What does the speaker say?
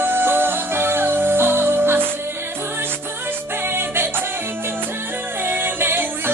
Oh, oh, oh, I said push, push, baby, take it to the limit.